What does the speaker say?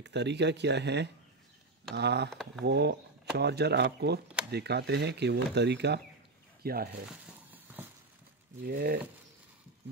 तरीका क्या है, वो चार्जर आपको दिखाते हैं कि वो तरीका क्या है। ये।